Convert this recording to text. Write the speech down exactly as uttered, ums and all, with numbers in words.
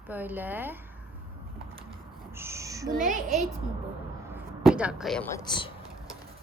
Böyle. Şu... Bu ne? Et mi bu? Bir dakika Yamaç.